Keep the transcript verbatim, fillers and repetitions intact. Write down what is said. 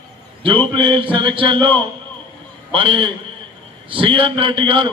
Jubilee hills election లో మరి CN Reddy గారు.